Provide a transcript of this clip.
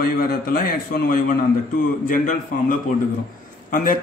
வரத்துல x1 y1 அந்த two general ஃபார்மில் போட்டுக்கிறோம். அந்த.